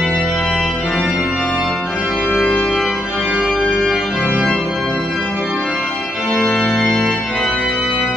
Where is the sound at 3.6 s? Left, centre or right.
Left.